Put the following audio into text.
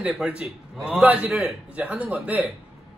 대 벌칙 두 가지를 이제 하는 건데.